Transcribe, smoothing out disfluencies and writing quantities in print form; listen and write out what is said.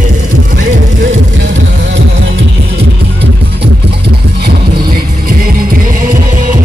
प्रेम कहानी हम लिखेंगे।